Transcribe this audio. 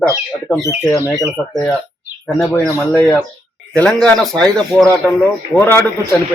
అటకం పిచ్చయ్య, మేకల సత్తయ్య, కన్నెబోయిన మల్లయ్య తెలంగాణ సాయుధ పోరాటంలో పోరాడుతూ చనిపోయారు.